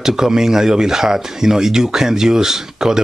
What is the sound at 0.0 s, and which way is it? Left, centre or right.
Speech, centre.